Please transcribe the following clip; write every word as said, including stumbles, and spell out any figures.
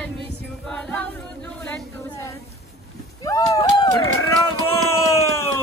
Valmis juba laulud, luuletused. Bravo!